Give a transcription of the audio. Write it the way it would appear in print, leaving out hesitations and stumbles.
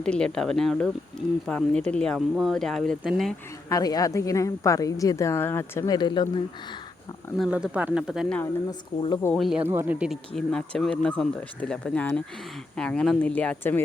കേട്ടോ, അവനോട് പറഞ്ഞിട്ടില്ല. അമ്മ രാവിലെ തന്നെ അറിയാതെ ഇങ്ങനെ പറയും ചെയ്ത്, അച്ഛൻ വരുമല്ലോ എന്ന് എന്നുള്ളത് പറഞ്ഞപ്പോൾ തന്നെ അവനൊന്ന് സ്കൂളിൽ പോവില്ല എന്ന് പറഞ്ഞിട്ടിരിക്കുന്നു അച്ഛൻ വരുന്ന സന്തോഷത്തിൽ. അപ്പോൾ ഞാൻ അങ്ങനൊന്നുമില്ല, അച്ഛൻ.